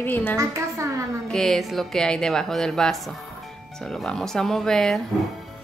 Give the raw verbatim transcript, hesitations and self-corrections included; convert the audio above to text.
Adivinan qué es lo que hay debajo del vaso. Solo vamos a mover.